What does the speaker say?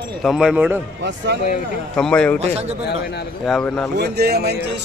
93 91 54.